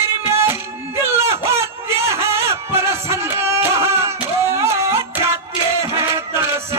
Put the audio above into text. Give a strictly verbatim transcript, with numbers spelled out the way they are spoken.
में दिल होते हैं प्रसन्न, वहाँ हो जाते हैं दर्शन।